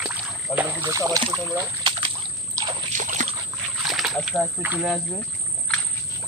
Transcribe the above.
Already দেখা পাচ্ছ তোমরা, আস্তে আস্তে চলে আসবে।